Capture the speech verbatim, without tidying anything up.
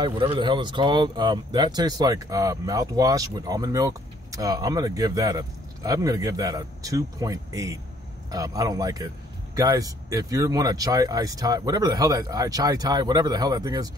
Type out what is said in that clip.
Whatever the hell it's called. Um, that tastes like uh, mouthwash with almond milk. Uh, I'm gonna give that a, I'm gonna give that a two point eight. Um, I don't like it. Guys, if you want a chai iced tea, whatever the hell that, I chai tea, whatever the hell that thing is,